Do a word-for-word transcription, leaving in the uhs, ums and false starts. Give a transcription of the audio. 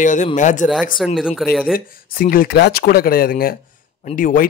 கிடையாது. Major accident எதுவும் கிடையாது. சிங்கிள் கிராச் கூட கிடையாதுங்க. வண்டி ஒயிட்.